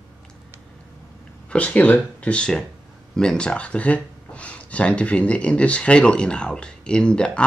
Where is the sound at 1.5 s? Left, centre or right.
Centre.